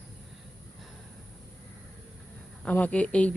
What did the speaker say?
আমাকে এই।